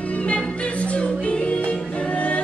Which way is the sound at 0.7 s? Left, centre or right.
Left.